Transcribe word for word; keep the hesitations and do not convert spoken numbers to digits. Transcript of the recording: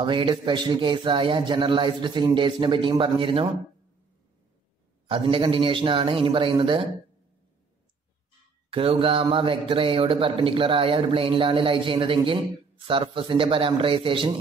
അവയുടെ special കേസായ generalised സിലിണ്ടേഴ്സിനെ പറ്റിയും പറഞ്ഞിരുന്നു. അതിന്റെ കണ്ടിന്യൂഷൻ ആണ് ഇനി പറയുന്നത്. Curve gamma vector എയോട് perpendicular ആയ ഒരു പ്ലെയിനിലാണ് ലൈ ചെയ്യുന്നതെങ്കിൽ സർഫസിന്റെ പാരാമീറ്ററൈസേഷൻ.